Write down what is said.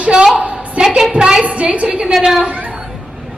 Show second prize ജയിച്ചിരിക്കുന്നത്.